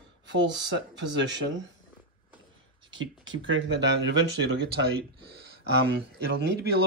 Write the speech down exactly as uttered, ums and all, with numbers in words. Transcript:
Full set position. Keep, keep cranking that down, and eventually it'll get tight. Um, it'll need to be a little